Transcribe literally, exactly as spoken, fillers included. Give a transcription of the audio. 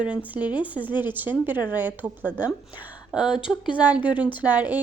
Görüntüleri sizler için bir araya topladım. Çok güzel görüntüler.